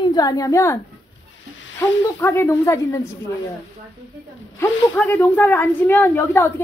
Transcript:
줄 아냐면 행복하게 농사 짓는 집이에요. 행복하게 농사를 안 지면 여기다 어떻게.